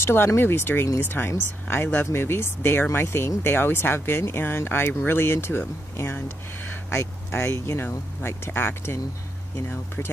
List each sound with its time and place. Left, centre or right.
0.0 s speech: left